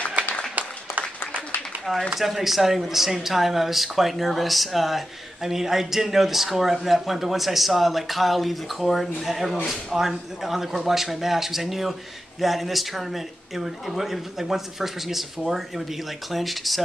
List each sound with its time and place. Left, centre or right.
0.2 s applause: right
2.1 s speech: centre